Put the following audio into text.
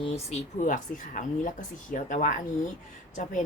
สีเผือกสีขาวนี้แล้วก็สีเขียว แต่ว่าอันนี้จะเป็น